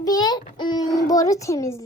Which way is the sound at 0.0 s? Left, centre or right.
Centre.